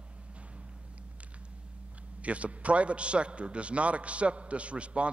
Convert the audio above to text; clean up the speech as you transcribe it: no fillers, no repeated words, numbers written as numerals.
If the private sector does not accept this responsibility,